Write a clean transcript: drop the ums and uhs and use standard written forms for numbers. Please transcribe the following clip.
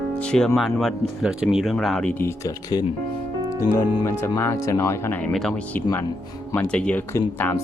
เชื่อมั่นว่าเราจะมีเรื่องราวดีๆ เกิดขึ้น เงินมันจะมากจะน้อยแค่ไหนไม่ต้องไปคิดมัน มันจะเยอะขึ้นตาม